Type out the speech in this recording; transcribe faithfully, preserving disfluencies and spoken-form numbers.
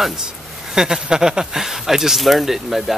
I just learned it in my back.